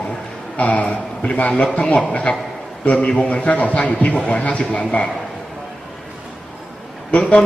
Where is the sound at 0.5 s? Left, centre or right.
Left.